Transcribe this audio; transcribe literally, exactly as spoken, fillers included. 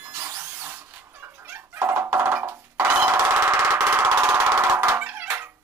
(no speech)